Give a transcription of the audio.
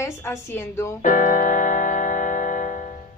Es haciendo.